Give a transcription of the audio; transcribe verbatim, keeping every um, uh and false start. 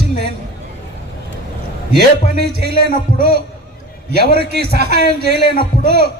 ఏ పని చేయలేనప్పుడు, ఎవరికి సహాయం చేయలేనప్పుడు.